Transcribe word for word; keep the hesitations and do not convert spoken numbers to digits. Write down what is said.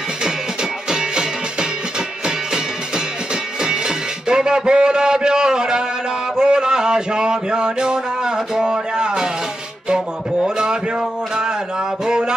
तुम फूल ब्योला बोला शोभ्यो ना तोड्या, तुम फूल ब्योला बोला।